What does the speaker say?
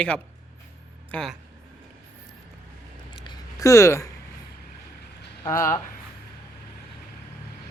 ครับ คือ